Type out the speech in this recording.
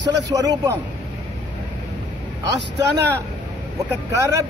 అసలు స్వరూపం. ఆస్థాన ఒక కరప్ట్.